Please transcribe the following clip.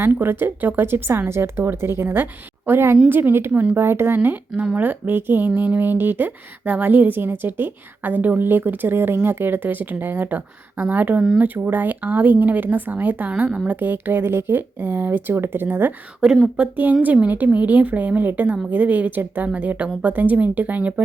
ഞാൻ കുറച്ച് ചോക്കോ ചിപ്സാണ് ചേർത്ത് കൊടുത്തിരിക്കുന്നത്. ഒരു 5 മിനിറ്റ് മുൻപായിട്ട് തന്നെ നമ്മൾ ബേക്ക് ചെയ്യുന്നതിന് വേണ്ടിയിട്ട് വലിയൊരു ചീനച്ചട്ടി അതിന്റെ ഉള്ളിലേക്ക് ഒരു ചെറിയ റിങ്ങൊക്കെ എടുത്ത് വെച്ചിട്ടുണ്ടായിരുന്നു കേട്ടോ. നന്നായിട്ടൊന്ന് ചൂടായി ആവി ഇങ്ങനെ വരുന്ന സമയത്താണ് നമ്മൾ കേക്ക് ട്രേ അതിലേക്ക് വെച്ച് കൊടുത്തിരുന്നത്. ഒരു 35 മിനിറ്റ് മീഡിയം ഫ്ലെയിമിലിട്ട് നമുക്കിത് വേവിച്ചെടുത്താൽ മതി കേട്ടോ. 35 മിനിറ്റ് കഴിഞ്ഞപ്പോൾ.